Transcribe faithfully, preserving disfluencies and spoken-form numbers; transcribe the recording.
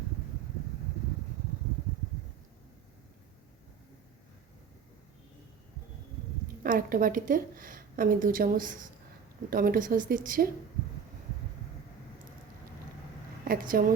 আর একটা বাটিতে আমি দু চামচ টমেটো সস দিচ্ছি, এক চামচ।